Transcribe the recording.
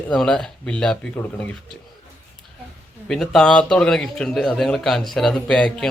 നമ്മളെ ബില്ലാപ്പി കൊടുക്കണ ഗിഫ്റ്റ്. പിന്നെ താത്ത കൊടുക്കണ ഗിഫ്റ്റ് ഉണ്ട്, അത് ഞങ്ങൾ കാണിച്ചു തരാം. അത് പാക്ക്.